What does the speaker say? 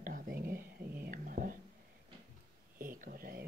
हटा देंगे, ये हमारा एक हो जाएगा।